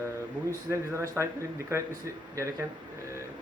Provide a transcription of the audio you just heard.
Bugün sizlere dizel araç sahiplerinin dikkat etmesi gereken